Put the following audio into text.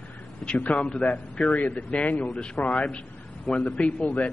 That you come to that period that Daniel describes when the people that